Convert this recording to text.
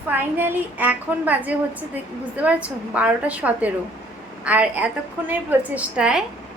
Finally এখন বাজে হচ্ছে, বুঝতে পারছো, 12:17। আর এতক্ষণের প্রচেষ্টায়।